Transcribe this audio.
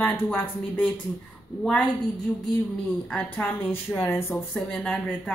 Client who asked me, Betty, why did you give me a term insurance of 700,000?